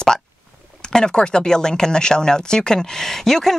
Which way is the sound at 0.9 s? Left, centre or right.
Centre.